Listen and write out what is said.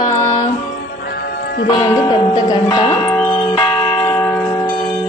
ఇదేనండి పెద్ద గంట.